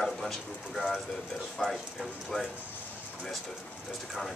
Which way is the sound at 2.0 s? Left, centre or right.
Centre.